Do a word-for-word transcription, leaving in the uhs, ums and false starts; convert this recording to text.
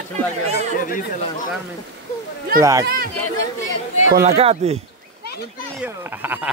¿Qué dice la Carmen? La... Con la Katy. Un trío.